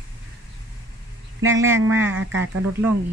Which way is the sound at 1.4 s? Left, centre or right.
Right.